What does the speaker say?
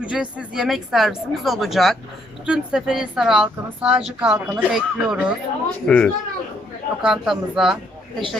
Ücretsiz yemek servisimiz olacak. Bütün Seferihisar halkını, Sığacık halkını bekliyoruz Evet. lokantamıza. Teşekkür.